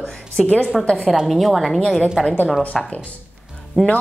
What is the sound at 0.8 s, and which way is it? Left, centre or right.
Speech, left.